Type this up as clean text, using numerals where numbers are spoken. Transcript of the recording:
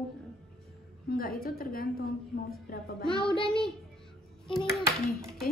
Enggak, itu tergantung mau seberapa banyak. Mau udah nih. Ininya. Nih, kayaknya.